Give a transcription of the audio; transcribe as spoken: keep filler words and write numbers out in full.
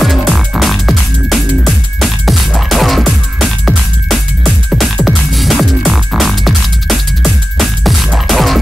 (no speech)